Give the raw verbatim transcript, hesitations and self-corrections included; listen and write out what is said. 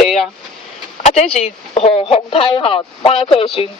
地啊。啊，这是予风台吼，莫拉克的时阵。